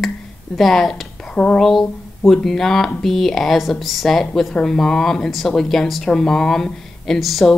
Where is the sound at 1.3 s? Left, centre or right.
Centre.